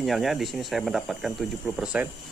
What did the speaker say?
Sinyalnya di sini saya mendapatkan 70%.